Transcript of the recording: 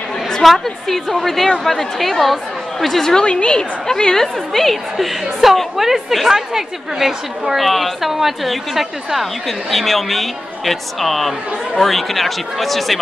Swapping seeds over there by the tables, which is really neat. I mean, this is neat. So what is the contact information for if someone wants to check this out? You can email me. It's or you can actually, let's just say my